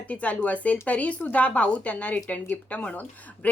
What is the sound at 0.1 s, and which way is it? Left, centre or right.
A woman's voice, left.